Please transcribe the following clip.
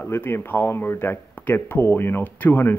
Lithium polymer that get pulled, you know, 200.